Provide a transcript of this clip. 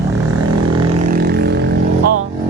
Oh.